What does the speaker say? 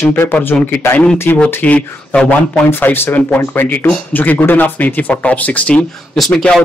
पे, पर जो उनकी टाइमिंग थी वो थी 1.57.22, जो कि गुड इनफ नहीं थी फॉर टॉप 16। जिसमें क्या।